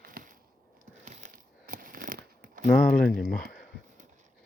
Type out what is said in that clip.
No ale nie ma.